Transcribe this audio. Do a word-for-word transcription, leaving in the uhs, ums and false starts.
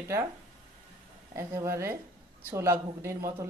এটা একেবারে ছোলা ঘুগনির মতো।